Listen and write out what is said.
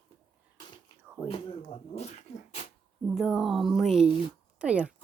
Хай. Помила ножки. Да, мию. Та я ж.